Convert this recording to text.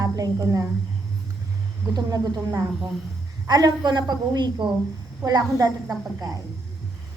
Upline ko na gutom na gutom na ako. Alam ko na pag uwi ko, wala akong dadatnang pagkain.